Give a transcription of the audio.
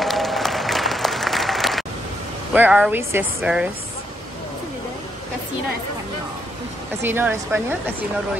Where are we, sisters? Casino Español. Casino Español? Casino Royale.